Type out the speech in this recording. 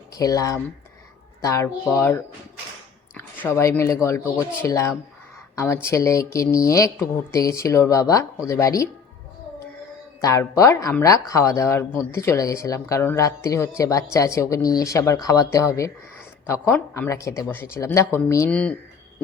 খেলাম। তারপর সবাই মিলে গল্প করছিলাম। আমার ছেলেকে নিয়ে একটু ঘুরতে গেছিলো ওর বাবা ওদের বাড়ি। তারপর আমরা খাওয়া দাওয়ার মধ্যে চলে গেছিলাম, কারণ রাত্রি হচ্ছে, বাচ্চা আছে, ওকে নিয়ে এসে আবার খাওয়াতে হবে। তখন আমরা খেতে বসেছিলাম। দেখো মেন।